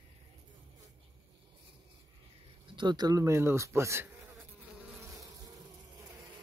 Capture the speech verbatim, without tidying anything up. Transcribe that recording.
Toată lumea e la ospăț.